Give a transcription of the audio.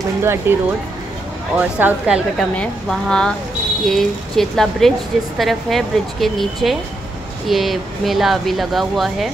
बिंदुआटी road और south Calcutta में। वहाँ ये चेतला ब्रिज जिस तरफ है, ब्रिज के नीचे ये मेला अभी लगा हुआ है।